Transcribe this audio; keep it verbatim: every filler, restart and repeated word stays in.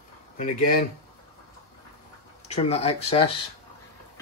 And again, trim that excess.